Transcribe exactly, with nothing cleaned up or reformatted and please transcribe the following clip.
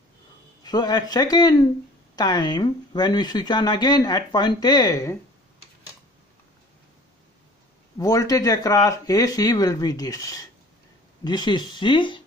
So at second time, when we switch on again at point A, voltage across A C will be this. This is C.